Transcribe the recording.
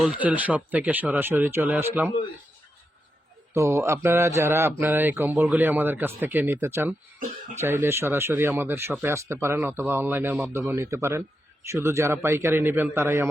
Wholesale shop থেকে সরাসরি চলে আসলাম। তো আপনারা যারা এই কম্বলগুলি আমাদের কাছ থেকে নিতে চান, চাইলে সরাসরি আমাদের শপে আসতে পারেন অথবা অনলাইনের মাধ্যমে নিতে পারেন। শুধু যারা পাইকারি নেবেন তারাই।